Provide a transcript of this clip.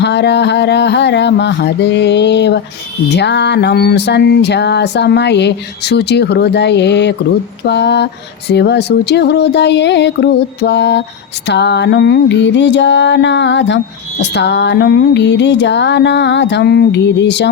హర హర హర మహదేవ. ధ్యానం సంధ్యా సమయే శుచిహృదయే కృత్వా శివశుచిహృదయే కృత్వా స్థానం గిరిజానాథం గిరిశం.